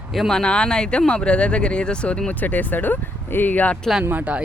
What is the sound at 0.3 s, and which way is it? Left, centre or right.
Speech, centre.